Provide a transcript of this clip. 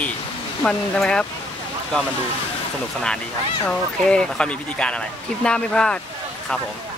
มันทำไมครับ ก็มันดูสนุกสนานดีครับ โอเค ไม่ค่อยมีพิธีการอะไร ทริปหน้าไม่พลาด ครับผม